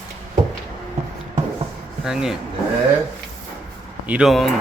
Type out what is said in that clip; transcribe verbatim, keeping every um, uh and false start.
사장님, 네. 이런.